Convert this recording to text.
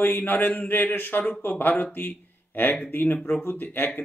নরেন্দ্রের স্বরূপ ভারতী। একদিন প্রভু।